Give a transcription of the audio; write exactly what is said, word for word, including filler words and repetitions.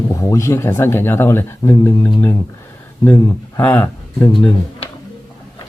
โอ้โหเฮียแขนสั้นแขนยาวเท่ากันเลยหนึ่งหนึ่งหนึ่งหนึ่ง หนึ่งห้าหนึ่งหนึ่ง